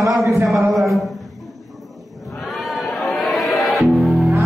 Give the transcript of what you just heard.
Mano quien se llama Maradona.